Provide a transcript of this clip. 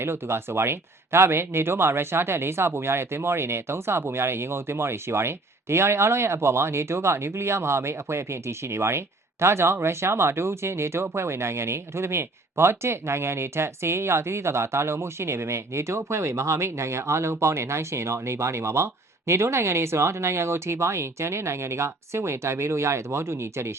လို့သူကဆိုပါတယ်။ဒါ့အပြင်နေတိုးမှာရုရှားထက်၄ဆပိုများတဲ့သင်္ဘောတွေနဲ့၃ဆပိုများတဲ့ရေငုပ်သင်္ဘောတွေရှိပါတယ်။ဒီဟာတွေအားလုံးရဲ့အပေါ်မှာနေတိုးကနျူကလီးယား မဟာမိတ်အဖွဲ့အဖြစ်တည်ရှိနေပါတယ်။ဒါကြောင့်ရုရှားမှာတဦးချင်းနေတိုးအဖွဲ့ဝင်နိုင်ငံတွေအထူးသဖြင့်ဘော်တစ်နိုင်ငံတွေထက်စစ်ရေးအရသိသိသာသာသာလွန်မှုရှိနေပေမဲ့နေတိုးအဖွဲ့ဝင်မဟာမိတ်နိုင်ငံအားလုံးပေါင်းနဲ့နှိုင်းယှဉ်တော့နေပါနေမှာပါ။နေတိုးနိုင်ငံတွေဆိုတော့တနိုင်ငံကိုထိပါရင်ကျန်တဲ့နိုင်ငံတွေကစစ်ဝင်တိုက်ပေးလို့ရတဲ့သဘောတူညီချက်တွေ